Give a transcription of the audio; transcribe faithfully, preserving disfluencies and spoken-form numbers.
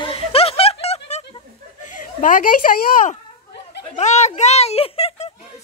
Bagay sa'yo! Bagay!